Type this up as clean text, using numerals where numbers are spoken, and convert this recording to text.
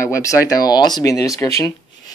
My website that will also be in the description.